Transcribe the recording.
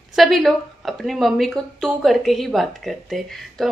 सभी लोग अपनी मम्मी को तू करके ही बात करते हैं। तो।